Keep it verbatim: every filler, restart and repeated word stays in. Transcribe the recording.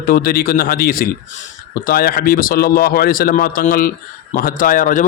ഉദ്ധരിക്കുന്ന ഹദീസിൽ മുത്തായ ഹബീബ് സല്ലല്ലാഹു അലൈഹി വസല്ലമ തങ്ങൾ മഹത്തായ റജബ്.